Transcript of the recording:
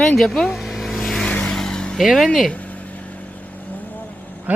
ఏమైంది చెప్పు, ఏమైంది?